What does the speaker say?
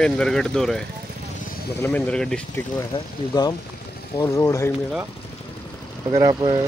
महेंद्रगढ़ दौरा है, मतलब महेंद्रगढ़ डिस्ट्रिक्ट में है ये गांव, ऑन रोड है मेरा। अगर आप।